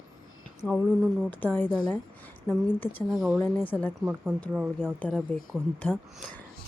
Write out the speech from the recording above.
ಅವಳು ನೋಡ್ತಾ ಇದ್ದಾಳೆ. ನಮಗಿಂತ ಚೆನ್ನಾಗಿ ಅವಳನ್ನೇ ಸೆಲೆಕ್ಟ್ ಮಾಡ್ಕೊತಾಳೆ, ಅವಳಿಗೆ ಯಾವ ಥರ ಬೇಕು ಅಂತ.